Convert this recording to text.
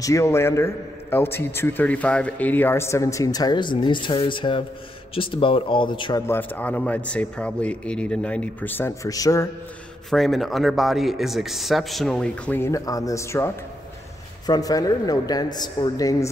Geolandar LT235 80R17 tires, and these tires have just about all the tread left on them. I'd say probably 80 to 90% for sure. Frame and underbody is exceptionally clean on this truck. Front fender, no dents or dings